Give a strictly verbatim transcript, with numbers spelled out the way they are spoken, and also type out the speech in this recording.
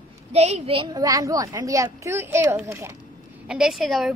They win round one, and we have two arrows again. And this is our